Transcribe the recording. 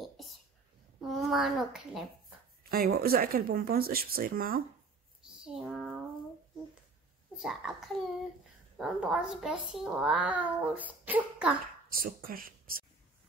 مانو كلب. أيوة، وإذا أكل bonbons إيش بصير معه؟ إذا أكل bonbons بصير معه سكر. سكر.